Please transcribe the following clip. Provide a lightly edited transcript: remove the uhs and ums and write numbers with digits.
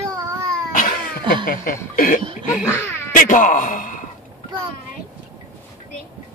Big paw! 5, 6.